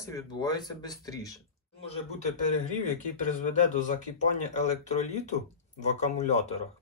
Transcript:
Відбуваються швидше. Може бути перегрів, який призведе до закипання електроліту в акумуляторах.